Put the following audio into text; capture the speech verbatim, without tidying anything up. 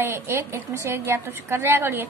एक, एक में से एक गया तो कर जाएगा और ये।